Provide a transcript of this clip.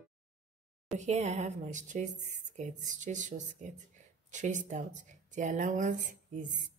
So here I have my straight skirt, straight short skirt traced out. The allowance is